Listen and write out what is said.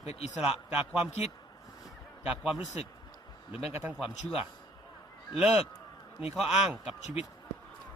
เป็นอิสระจากความคิด จากความรู้สึก หรือแม้กระทั่งความเชื่อ เลิกมีข้ออ้างกับชีวิต